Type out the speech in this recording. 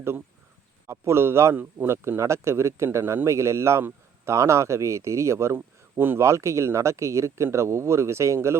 அப்பொழுதுதான் உனக்கு நடக்கவிருக்கின்ற நன்மைகள் எல்லாம் தானாகவே தெரிய வரும். உன் வாழ்க்கையில் நடக்க இருக்கின்ற ஒவ்வொரு விஷயங்களும்.